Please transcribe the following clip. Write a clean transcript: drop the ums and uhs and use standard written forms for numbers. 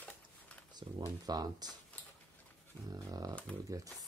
So one plant will get